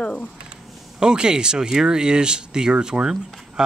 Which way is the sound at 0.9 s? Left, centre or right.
Right.